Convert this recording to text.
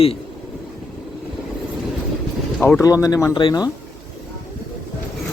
అవుటర్లో ఉందండి మన ట్రైను.